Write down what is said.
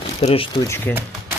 Три штучки.